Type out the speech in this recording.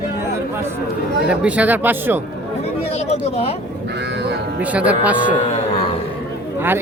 এটা 20,500, 20,500। আর।